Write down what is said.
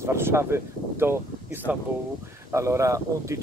Warszawy do Istambułu. Allora 11.